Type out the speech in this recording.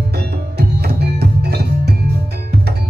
(no speech)